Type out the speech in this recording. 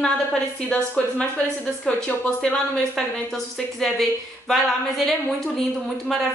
Nada parecida, as cores mais parecidas que eu tinha, eu postei lá no meu Instagram, então se você quiser ver, vai lá. Mas ele é muito lindo, muito maravilhoso.